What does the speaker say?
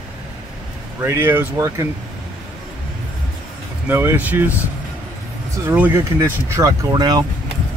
Radio's working with no issues. This is a really good condition truck, Cornell.